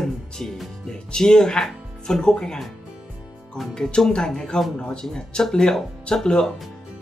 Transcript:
Chỉ để chia hạng phân khúc khách hàng. Còn cái trung thành hay không đó chính là chất liệu, chất lượng.